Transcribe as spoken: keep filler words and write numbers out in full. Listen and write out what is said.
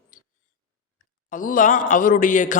அல்லாஹ் அவருடைய.